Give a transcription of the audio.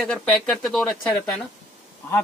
अगर पैक करते तो और अच्छा रहता है ना। हाँ।